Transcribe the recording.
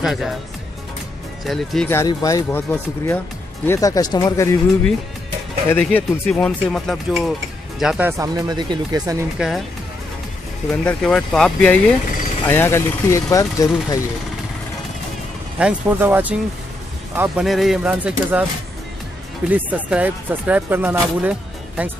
का। चलिए ठीक है आरिफ भाई, बहुत बहुत शुक्रिया। ये था कस्टमर का रिव्यू भी। ये देखिए तुलसी भवन से मतलब जो जाता है सामने में, देखिए लोकेशन इनका है सुरेंद्र केवट। तो आप भी आइए और यहाँ का लिट्टी एक बार ज़रूर खाइए। Thanks for the watching. आप बने रहिए इमरान शेख के साथ। प्लीज़ सब्सक्राइब करना ना भूलें। Thanks.